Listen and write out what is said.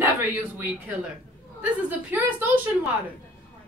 Never use weed killer. This is the purest ocean water.